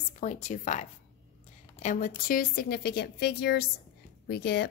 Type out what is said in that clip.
0.25. And with two significant figures, we get